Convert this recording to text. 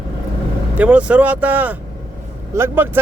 त्यामुळं सर्व आता लगबग.